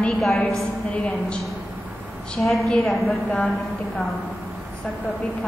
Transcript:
Guide's Revenge, शहद के रहबर का इंतकाम। सब टॉपिक।